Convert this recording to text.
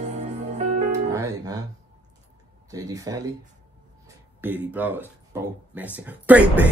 Alright, man. JG Family, Biddy Blows, Bo Messing, baby.